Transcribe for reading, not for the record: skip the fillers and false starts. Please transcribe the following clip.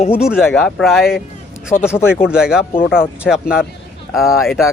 বহুদূর জায়গা, প্রায় শত শত একর জায়গা, পুরোটা হচ্ছে আপনার এটা।